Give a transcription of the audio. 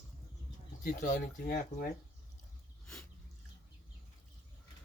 Chi troi ni chi ngak ngai.